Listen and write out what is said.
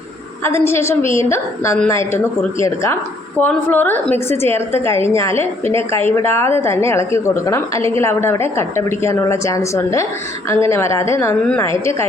അതിനുശേഷം വീണ്ടും നന്നായിട്ടൊന്ന് കുറുക്കിയെടുക്കാം. കോൺഫ്ലോർ മിക്സ് ചേർത്ത് കഴിഞ്ഞാൽ പിന്നെ കൈവിടാതെ തന്നെ ഇളക്കി കൊടുക്കണം, അല്ലെങ്കിൽ അവിടെ അവിടെ കട്ട പിടിക്കാനുള്ള ചാൻസ് ഉണ്ട്. അങ്ങനെ വരാതെ നന്നായിട്ട് കൈ